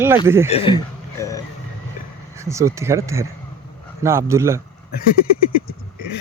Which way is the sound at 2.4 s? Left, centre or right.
Centre.